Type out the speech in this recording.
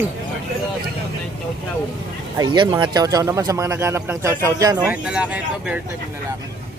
Ayan, mga chow-chow naman sa mga naghanap ng chow-chow dyan, oh. Kahit lalaki ito, bear type yung lalaki.